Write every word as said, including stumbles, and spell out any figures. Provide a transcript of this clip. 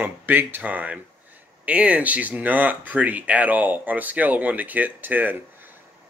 Big time, and she's not pretty at all. On a scale of one to ten,